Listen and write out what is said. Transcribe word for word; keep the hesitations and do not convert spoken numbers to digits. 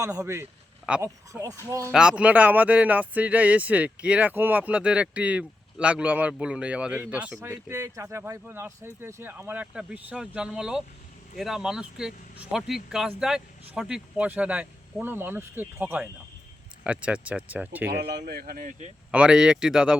হবে। আপ- অস- অসংখ্য। আপনারা আমাদের এই নার্সারিটা এসে কিরকম আপনাদের একটি লাগলো আমার বলুন এই আমাদের এই দর্শকদেরকে। নার্সারিতে চাচা ভাইপো নার্সারিতে এসে আমার একটা বিশ্বাস জন্মালো, এরা মানুষকে সঠিক কাজ দেয়, সঠিক পয়সা দেয়, কোনো মানুষকে ঠকায় না। আচ্ছা আচ্ছা আচ্ছা, ঠিক আছে। ভালো লাগলো এখানে এসে। আমার এই একটি দাদা।